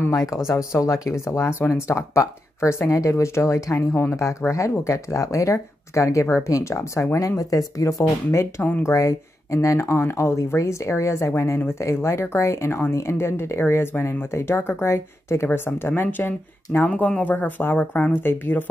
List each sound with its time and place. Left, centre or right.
0.1 s speech: left
2.9 s speech: left
3.9 s speech: left
4.5 s speech: left
7.2 s speech: left
9.8 s speech: left
17.7 s speech: centre
18.1 s speech: left